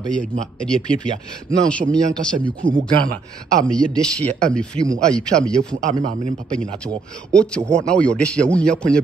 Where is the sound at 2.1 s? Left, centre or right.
Centre.